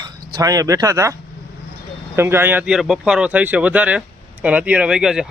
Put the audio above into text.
છાંયે બેઠા હતા, કેમ કે અહીંયા અત્યારે બફારો થાય છે વધારે અને અત્યારે વાગ્યા છે.